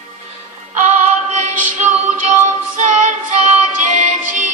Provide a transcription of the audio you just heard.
Abyś ludziom serca dzieci.